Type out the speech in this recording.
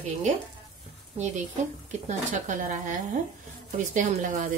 ये देखिए कितना अच्छा कलर आया है। अब इसमें हम लगा देते।